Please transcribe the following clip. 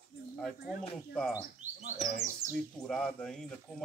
Aí como não está escriturada ainda, como